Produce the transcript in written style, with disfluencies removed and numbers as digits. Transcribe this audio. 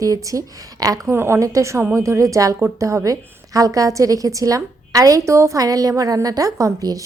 দিয়েছি। এখন অনেকটা সময় ধরে জাল করতে হবে, হালকা আঁচে রেখেছিলাম। আর এই তো ফাইনালি আমার রান্নাটা কমপ্লিট।